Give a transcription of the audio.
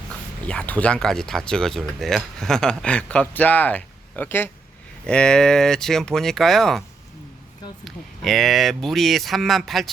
야, 도장까지 다 찍어주는데요. ຂອບໃຈ. 오케이. 예, 지금 보니까요. 예, 물이 38,000.